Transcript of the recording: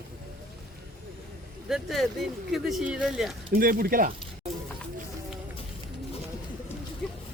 ഇതൊക്കെ ഇത് എനിക്കിത് ശീലമില്ല. എന്തേ പിടിക്കലാ?